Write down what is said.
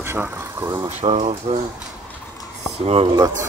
כך קוראים לשער הזה. שימו לב.